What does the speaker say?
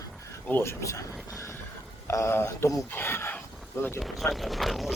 Вложимося. Тому велике прохання.